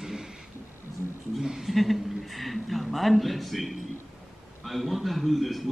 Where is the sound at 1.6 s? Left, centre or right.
Centre.